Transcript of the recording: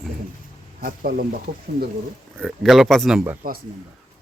দেখেন হাত পা লম্বা, খুব সুন্দর গরু। গেল 5 নাম্বার। 5 নম্বর।